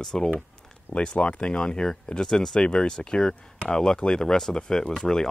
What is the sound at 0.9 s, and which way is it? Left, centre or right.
Speech, left.